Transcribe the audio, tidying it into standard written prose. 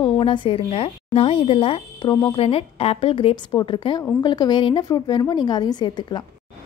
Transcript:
ஒவ்வொன்றா சேருங்க. நான் இதில் ப்ரோமோக்ரனேட், ஆப்பிள், கிரேப்ஸ் போட்டிருக்கேன். உங்களுக்கு வேறு என்ன ஃப்ரூட் வேணுமோ நீங்கள் அதையும் சேர்த்துக்கலாம்.